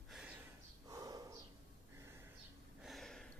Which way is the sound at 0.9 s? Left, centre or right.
Centre.